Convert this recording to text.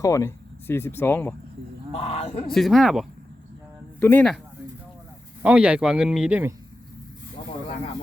ข้อนี่42บ่45บ่ ตัวนี้นะ เอ้าใหญ่กว่าเงินมีได้ไหม